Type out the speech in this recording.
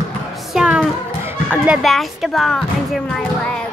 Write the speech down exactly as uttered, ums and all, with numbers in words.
Some of the basketball under my leg.